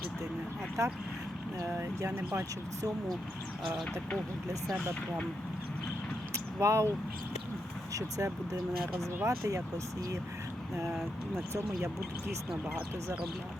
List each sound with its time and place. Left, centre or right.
0.8 s speech: right
2.0 s speech: right
6.3 s vehicle: right
7.9 s speech: right
9.2 s speech: right
10.8 s speech: centre